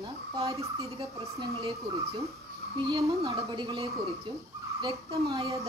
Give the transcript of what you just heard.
പാരിസ്ഥിതിക പ്രശ്നങ്ങളെക്കുറിച്ചും നിയമ നടപടികളെക്കുറിച്ചും വ്യക്തമായ.